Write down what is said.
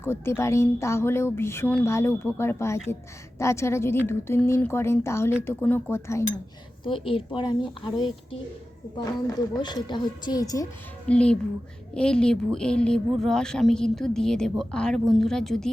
করতে পারেন তাহলেও ভীষণ ভালো উপকার পাওয়া যায়। তাছাড়া যদি 2-3 দিন করেন তাহলে তো কোনো কথাই নয়। তো এরপর আমি আরও একটি উপাদান দেবো, সেটা হচ্ছে এই যে লেবু। এই লেবুর রস আমি কিন্তু দিয়ে দেবো। আর বন্ধুরা, যদি